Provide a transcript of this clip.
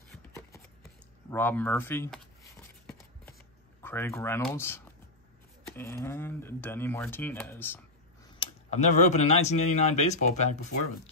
Rob Murphy, Craig Reynolds, and Denny Martinez. I've never opened a 1989 baseball pack before, but